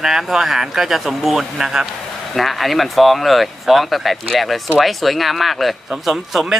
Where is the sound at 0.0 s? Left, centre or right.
Centre.